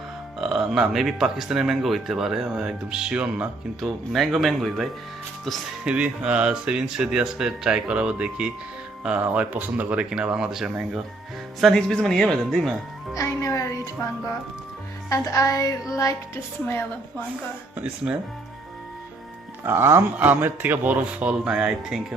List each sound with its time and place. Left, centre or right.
0.3 s speech: centre
3.8 s speech: centre
5.8 s speech: centre
13.1 s a woman's voice: left
17.7 s speech: centre
19.6 s speech: right; by 22.0 s centre